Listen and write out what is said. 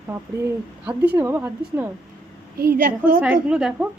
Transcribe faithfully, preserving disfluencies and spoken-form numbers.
বাপরে, হাত দিস না বাবা, হাত দিস না। এই দেখো। সাইডগুলো দেখো।